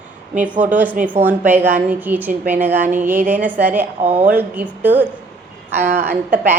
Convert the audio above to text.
మీ photos మీ ఫోన్పై కానీ keychain పైన కానీ ఏదైనా సరే ఆల్ గిఫ్ట్ అంత ప్యాక్.